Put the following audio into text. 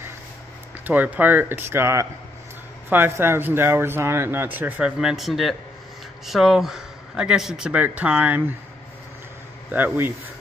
Tore apart. It's got 5,000 hours on it. Not sure if I've mentioned it. So I guess it's about time that we've